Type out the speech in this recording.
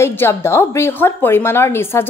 জব্দ বৃহৎ পৰিমাণৰ নিচাযুক্ত।